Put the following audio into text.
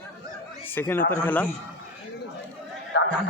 Second হাফের খেলা। ডান।